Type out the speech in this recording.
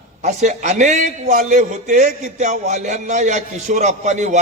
असे अनेक वाले होते की त्या वाल्यांना या किशोर आप्पांनी.